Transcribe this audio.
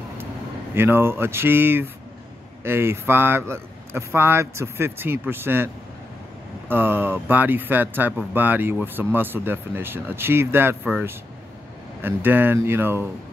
You know, achieve a 5 to 15% body fat type of body with some muscle definition. Achieve that first, and then, you know,